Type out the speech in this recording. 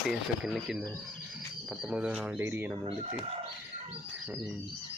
அசோக் இன்னைக்கு இந்த 19வது நாள் டைரியை நம்ம வந்துட்டு.